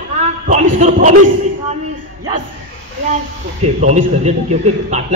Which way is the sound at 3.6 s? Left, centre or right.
Right.